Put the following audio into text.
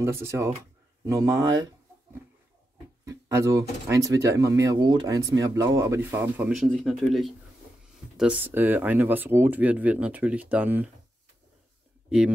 Das ist ja auch normal. Also eins wird ja immer mehr rot, eins mehr blau, aber die Farben vermischen sich natürlich. Das eine, was rot wird, wird natürlich dann eben